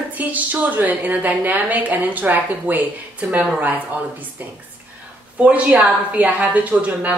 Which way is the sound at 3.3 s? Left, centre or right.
Centre.